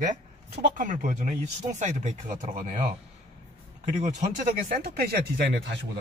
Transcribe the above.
투박함을 보여주는 이 수동 사이드 브레이크가 들어가네요. 그리고 전체적인 센터 fascia 디자인을 다시 보자.